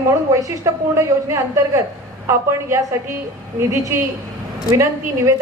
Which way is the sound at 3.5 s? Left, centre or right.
Right.